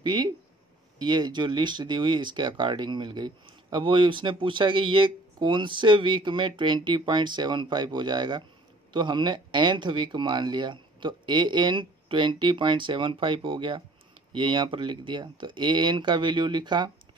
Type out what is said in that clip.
ये जो लिस्ट दी हुई इसके अकॉर्डिंग मिल गई। अब वो उसने पूछा कि ये कौन से वीक में 20.75 हो जाएगा, तो हमने nth week मान लिया, तो AN 20.75 हो गया, ये यहाँ पर लिख दिया। तो AN का वैल्यू लिखा।